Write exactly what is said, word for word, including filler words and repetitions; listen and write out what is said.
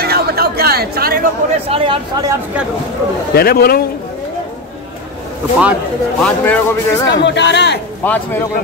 बताओ क्या है? सारे लोग बोले साढ़े आठ साढ़े आठ क्या करूं? पहले बोलो। तो पाँच पाँच मेरे को भी दे दे। मोटा आ रहा है। पाँच मेरे को।